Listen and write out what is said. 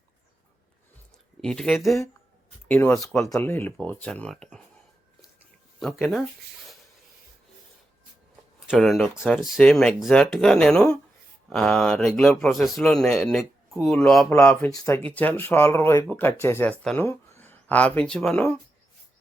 వీటికైతే inverse కొలతల్లో వెళ్ళిపోవచ్చు అనమాట. ఓకేనా? చూడండి ఒకసారి సేమ్ ఎగ్జాక్ట్గా నేను రెగ్యులర్ ప్రాసెస్లో నెక్ లోపల హాఫ్ ఇంచ్ తగ్గించాను, షోల్డర్ వైపు కట్ చేసేస్తాను. హాఫ్ ఇంచ్ మనం.